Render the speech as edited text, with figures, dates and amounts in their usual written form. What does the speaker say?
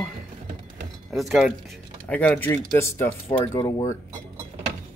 I gotta drink this stuff before I go to work.